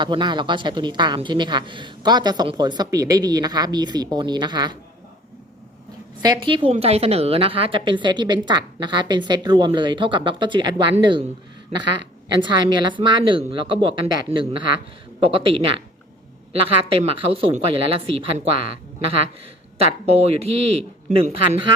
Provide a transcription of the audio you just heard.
ทั่วหน้าแล้วก็ใช้ตัวนี้ตามใช่ไหมคะ ก็จะส่งผล speed ได้ดีนะคะ B4 Pro นี้นะคะ เซตที่ภูมิใจเสนอนะคะ จะเป็นเซตที่เบนจัดนะคะ เป็นเซตรวมเลยเท่ากับ Dr.Jill Advanced 1นะคะ Anti Melasma 1แล้วก็บวกกันแดด1นะคะ ปกติเนี่ย ราคาเต็มอะเขาสูงกว่าอยู่แล้วละ4,000 กว่านะคะ จัดโปรอยู่ที่